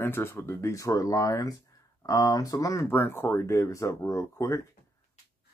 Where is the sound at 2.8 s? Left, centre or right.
Left.